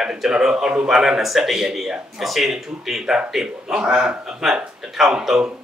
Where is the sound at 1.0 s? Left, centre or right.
Centre.